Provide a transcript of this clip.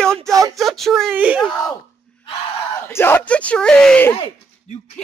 You dumped a tree! No! Ah! Dumped a tree! Hey, you can't.